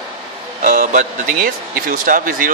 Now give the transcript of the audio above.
But the thing is, if you start with 0,